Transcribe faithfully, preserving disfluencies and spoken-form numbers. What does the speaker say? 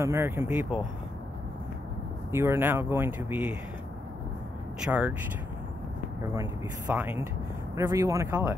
American people, you are now going to be charged, you're going to be fined, whatever you want to call it.